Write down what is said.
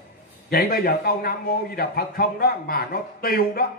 Vậy bây giờ câu Nam Mô Di Đà Phật không đó mà nó tiêu đó.